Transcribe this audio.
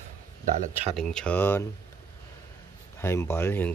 ដាក់ស្លឹកឆ័ត្ររៀងច្រើនហើយអំបិលរៀង។